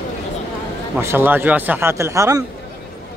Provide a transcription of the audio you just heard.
ما شاء الله أجواء ساحات الحرم.